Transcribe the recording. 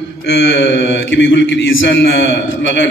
كما يقول لك الإنسان لا غالب.